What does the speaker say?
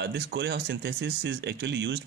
This Corey-House synthesis is actually used